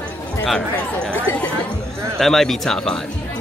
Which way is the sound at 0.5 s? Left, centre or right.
Centre.